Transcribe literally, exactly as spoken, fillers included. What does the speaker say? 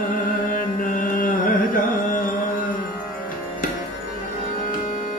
Na ja.